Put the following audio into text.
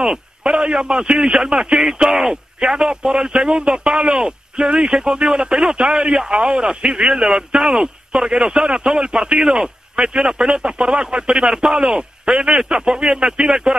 Brian Mancilla, el más chico, ganó por el segundo palo. Le dije cuando iba la pelota aérea, ahora sí bien levantado, porque nos sana todo el partido. Metió las pelotas por bajo al primer palo. En esta fue bien metida el corazón.